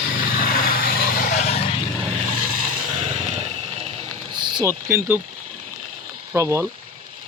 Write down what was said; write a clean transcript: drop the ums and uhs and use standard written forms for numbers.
স্রোত কিন্তু প্রবল।